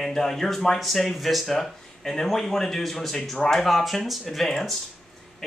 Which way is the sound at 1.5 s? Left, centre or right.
Centre.